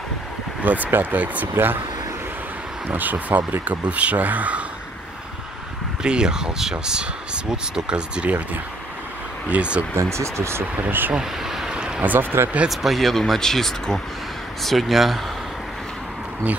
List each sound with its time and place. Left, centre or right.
0.7 s speech: right
1.5 s speech: right
2.9 s speech: right
6.0 s speech: centre
9.5 s speech: right
10.1 s speech: right
10.8 s speech: right
11.1 s a sound: centre
12.0 s speech: right
12.6 s speech: centre